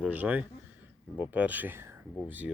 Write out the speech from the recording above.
Врожай, бо перший був зірваний.